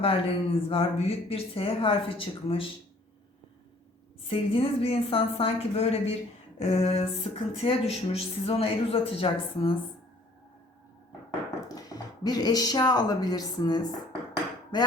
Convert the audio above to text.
Haberleriniz var. Büyük bir S harfi çıkmış. Sevdiğiniz bir insan sanki böyle bir sıkıntıya düşmüş. Siz ona el uzatacaksınız. Bir eşya alabilirsiniz. Veya